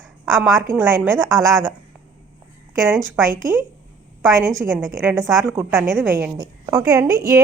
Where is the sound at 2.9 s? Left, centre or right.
Centre.